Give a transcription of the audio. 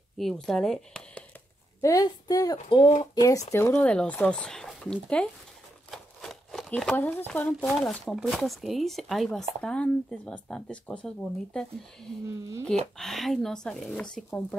Y usaré este o este, uno de los dos, ¿ok? Y pues esas fueron todas las compritas que hice. Hay bastantes, bastantes cosas bonitas que, ay, no sabía yo si comprar.